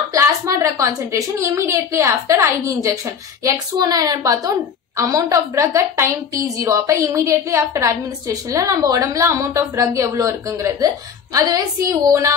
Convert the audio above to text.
Plasma drug concentration immediately after IV injection. X1 என்னன்னு பார்த்தோம், amount of drug at time t0. அப்ப immediately after அட்மினிஸ்ட்ரேஷன்ல நம்ம உடம்புல amount of drug எவ்வளவு இருக்குங்கிறது. அதுவே CO னா